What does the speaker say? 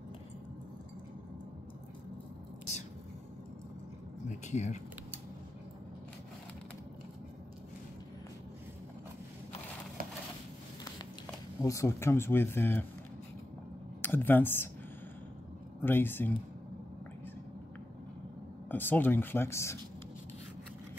Like here. Also, it comes with advanced raising soldering flux.